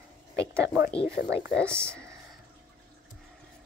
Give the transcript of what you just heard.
Make that more even like this.